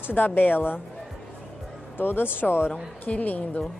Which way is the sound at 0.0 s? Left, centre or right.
Left.